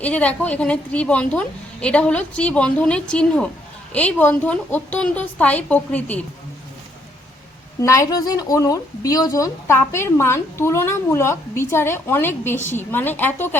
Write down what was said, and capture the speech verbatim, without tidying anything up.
এই যে দেখো, এখানে ত্রিবন্ধন, এটা হলো ত্রিবন্ধনের চিহ্ন। এই বন্ধন অত্যন্ত স্থায়ী প্রকৃতির। নাইট্রোজেন অণুর বিয়োজন তাপের মান তুলনামূলক বিচারে অনেক বেশি, মানে এত।